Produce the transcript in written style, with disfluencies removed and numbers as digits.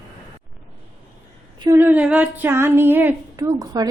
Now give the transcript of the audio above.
চলুন এবার চা নিয়ে একটু ঘরে।